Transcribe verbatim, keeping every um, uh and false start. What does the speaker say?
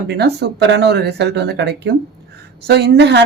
அப்படின்னா சூப்பரான ஒரு ரிசல்ட் வந்து கிடைக்கும். ஸோ இந்த ஹேர்.